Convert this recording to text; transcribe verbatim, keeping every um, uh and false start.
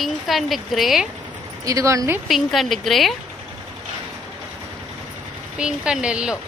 Pink and grey. ఇదిగోండి, pink and grey, pink and yellow.